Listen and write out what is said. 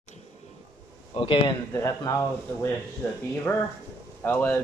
Okay, and right now with the beaver, I will